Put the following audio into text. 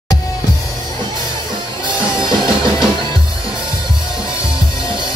(no speech)